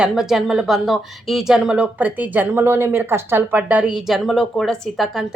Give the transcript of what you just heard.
జన్మల బంధం. ఈ జన్మలో ప్రతి జన్మలోనే మీరు కష్టాలు పడ్డారు. ఈ జన్మలో కూడా సీతాకాంత్.